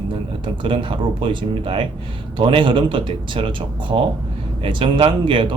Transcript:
있는 어떤 그런 하루로 보여집니다. 돈의 흐름도 대체로 좋고 애정관계도